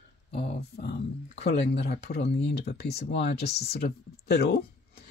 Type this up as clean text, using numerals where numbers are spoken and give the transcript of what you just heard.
of quilling that I put on the end of a piece of wire just to sort of fiddle.